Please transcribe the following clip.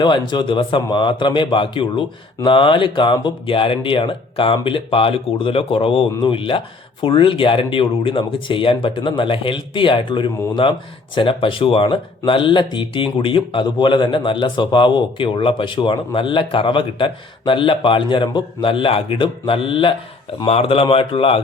5 ദിവസം മാത്രമേ ബാക്കിയുള്ളൂ. 4 കാമ്പും ഗ്യാരണ്ടിയാണ്. കാമ്പിൽ പാല് കൂടുതലോ കുറവോ ഒന്നുമില്ല. ഫുൾ ഗ്യാരണ്ടിയോടുകൂടി നമുക്ക് ചെയ്യാൻ പറ്റുന്ന നല്ല ഹെൽത്തി ആയിട്ടുള്ളൊരു മൂന്നാം ചെന പശുവാണ്. നല്ല തീറ്റയും കുടിയും അതുപോലെ തന്നെ നല്ല സ്വഭാവവും ഒക്കെ ഉള്ള പശുവാണ്. നല്ല കറവ കിട്ടാൻ നല്ല പാൽഞ്ഞരമ്പും നല്ല അകിടും നല്ല മാർദ്ദളമായിട്ടുള്ള.